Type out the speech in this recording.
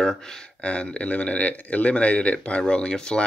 and eliminated it by rolling a flag.